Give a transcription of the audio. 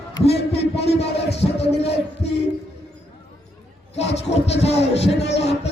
BNP পরিবার একসাথে মিলে একটি কাজ করতে চায়, সেটা হলো।